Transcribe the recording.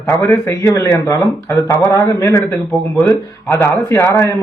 தவறே செய்யவில்லை என்றாலும் அது தவறாக மேலிடத்துக்கு போகும்போது அதை அலசி ஆராய.